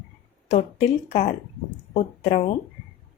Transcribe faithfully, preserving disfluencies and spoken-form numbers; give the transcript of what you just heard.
തൊട്ടിൽക്കാൽ. ഉത്രവും.